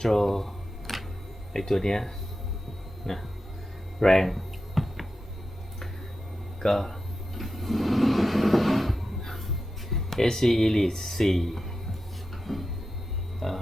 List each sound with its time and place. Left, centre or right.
0.0 s camera: centre
1.5 s speech: centre
3.1 s speech: centre
4.0 s a sound: centre
6.6 s speech: centre
7.3 s a sound: centre
12.5 s cupboard open or close: centre